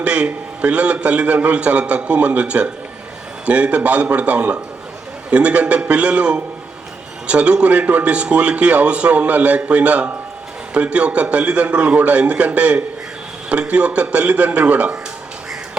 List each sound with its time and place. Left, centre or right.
0.0 s a man's voice: right